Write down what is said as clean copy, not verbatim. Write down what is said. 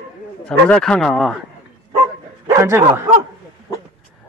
咱们再看看啊，看这个。